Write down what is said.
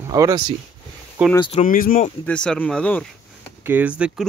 Ahora sí, con nuestro mismo desarmador, que es de cruz.